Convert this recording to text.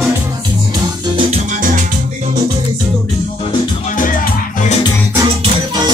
Cámara, mira tu ritmo a la cámara. Mueve tu cuerpo.